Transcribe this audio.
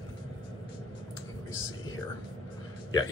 Let me see here. Yeah,